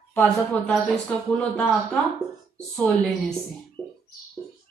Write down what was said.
पादप होता है, तो इसका कुल होता है आपका सोलेनेसी।